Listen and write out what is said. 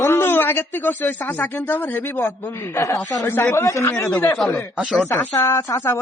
বন্ধু, আগের থেকে করছে ওই চাচা কিন্তু আমার হেভি বস বন্ধু। চাচার মেয়ের পিছন মেরে দেবো, চলো আসো। ওই চাচা চাচা।